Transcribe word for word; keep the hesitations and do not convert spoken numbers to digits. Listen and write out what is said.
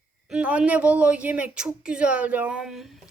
Anne vallahi yemek çok güzeldi.